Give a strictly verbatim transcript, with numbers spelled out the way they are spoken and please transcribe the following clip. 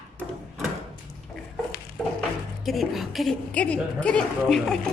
Get it, get it, get it, get it.